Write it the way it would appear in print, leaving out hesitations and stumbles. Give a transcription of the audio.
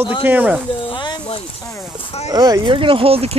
The camera. I don't know. All right, you're gonna hold the camera.